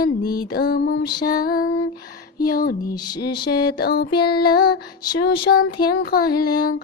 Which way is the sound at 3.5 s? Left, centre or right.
Left.